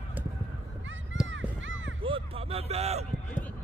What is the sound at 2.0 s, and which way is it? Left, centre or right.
Speech, right.